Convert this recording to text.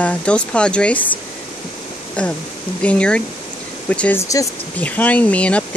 Dos Padres Vineyard, which is just behind me and up the